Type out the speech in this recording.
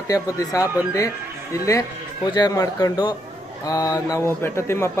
ಹಬ್ಬದ ದಿವಸ ಬಂದು ಇಲ್ಲಿ ಪೂಜೆ ಮಾಡ್ಕೊಂಡು ನಾವು ಬೆಟ್ಟ ತಿಮ್ಮಪ್ಪ.